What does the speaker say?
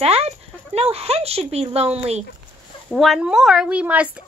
Said. No hen should be lonely. One more we must